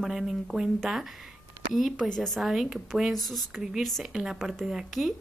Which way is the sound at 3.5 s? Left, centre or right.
Centre.